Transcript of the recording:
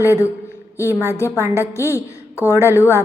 లేదు. ఈ మధ్య పండక్కి కోడలు.